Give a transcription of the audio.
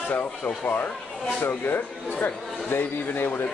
So far, so good. It's great. They've even able to.